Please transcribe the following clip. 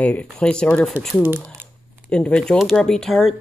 I placed the order for 2 individual Grubby Tarts.